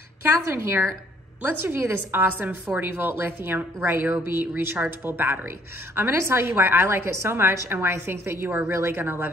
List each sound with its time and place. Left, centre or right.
0.2 s a woman's voice: right
5.9 s a woman's voice: right